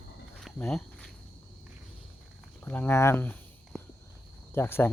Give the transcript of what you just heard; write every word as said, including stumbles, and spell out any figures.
เห็นไหม พลังงาน จากแสง